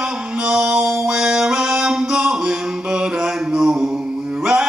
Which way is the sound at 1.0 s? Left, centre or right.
Centre.